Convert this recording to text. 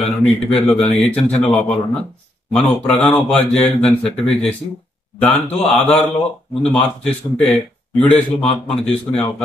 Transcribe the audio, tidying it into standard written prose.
కానివ్వండి, ఇంటి పేరులో కానీ ఏ చిన్న చిన్న లోపాలు ఉన్నా మనం ప్రధాన ఉపాధ్యాయులు దాన్ని సర్టిఫై చేసి దాంతో ఆధార్లో ముందు మార్పు చేసుకుంటే యూడైస్లో మార్పు మనం చేసుకునే అవకాశం.